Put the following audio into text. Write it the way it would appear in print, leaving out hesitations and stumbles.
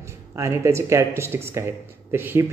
आणि त्याचे कॅरेक्टरिस्टिक्स काय आहे? तर ही.